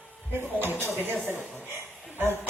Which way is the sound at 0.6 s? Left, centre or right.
Right.